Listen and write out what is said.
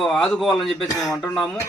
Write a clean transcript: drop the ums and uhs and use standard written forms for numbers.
ఆదుకోవాలని చెప్పేసి మేము అంటున్నాము.